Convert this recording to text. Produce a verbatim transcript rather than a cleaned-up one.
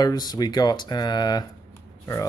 We got, uh, where